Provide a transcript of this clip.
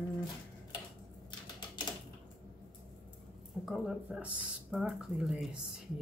I've got a little bit of sparkly lace here.